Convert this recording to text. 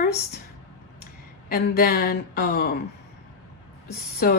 First, and then so